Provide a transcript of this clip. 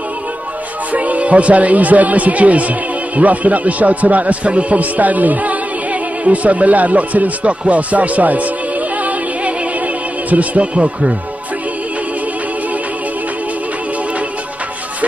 Hold tight, EZ messages. Roughing up the show tonight. That's coming from Stanley. Also Milan, locked in Stockwell, Southsides. To the Stockwell crew.